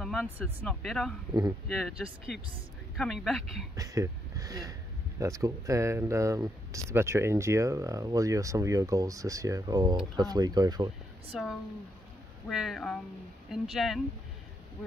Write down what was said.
Of months it's not better. Yeah, it just keeps coming back. Yeah. That's cool. And just about your NGO, what are some of your goals this year, or hopefully going forward? So we're in Jan,